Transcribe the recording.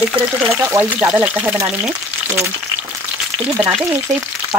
इस तरह से थोड़ा सा ऑयल भी ज़्यादा लगता है बनाने में। तो चलिए बनाते हैं इसे।